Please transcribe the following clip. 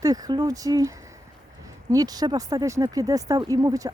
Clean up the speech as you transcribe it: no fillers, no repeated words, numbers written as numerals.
Tych ludzi nie trzeba stawiać na piedestał i mówić,